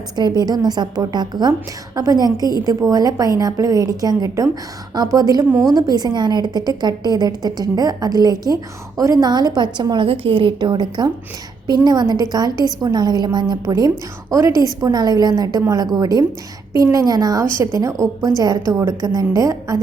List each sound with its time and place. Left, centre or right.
0.2 s a woman's voice: right
2.0 s a woman's voice: right
12.8 s a woman's voice: right
14.5 s a woman's voice: right